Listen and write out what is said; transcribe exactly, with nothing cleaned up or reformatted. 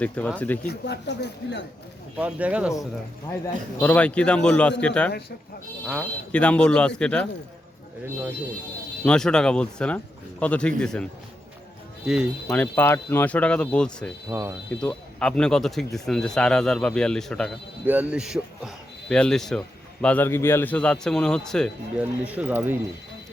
দেখতে পাচ্ছি, দেখি। পাট দেখা যাচ্ছে না। বড় ভাই, কি দাম বললো আজকে এটা? হ্যাঁ। কি দাম বললো আজকে এটা? এটা নয়শো। নয়শো টাকা বলছে না? কত ঠিক দিয়েছেন? কি? মানে পাট নয়শো টাকা তো বলছে, হ্যাঁ। কিন্তু আপনি কত ঠিক দিচ্ছেন যে চার হাজার বা বিয়াল্লিশশো টাকা? বিয়াল্লিশশো। বিয়াল্লিশশো। বাজার কি বিয়াল্লিশশো যাচ্ছে মনে হচ্ছে? বিয়াল্লিশশো যাবেই নি।